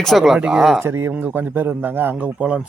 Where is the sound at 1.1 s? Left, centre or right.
Right.